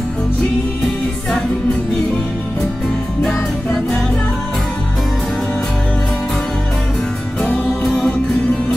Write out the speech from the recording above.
じいさんになったなら。僕。